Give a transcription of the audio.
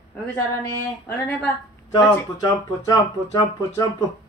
어이구, 잘하네. 얼른 해봐. 점프, 점프, 점프, 점프, 점프.